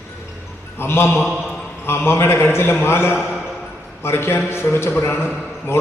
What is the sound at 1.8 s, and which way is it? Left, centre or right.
A man's voice, left.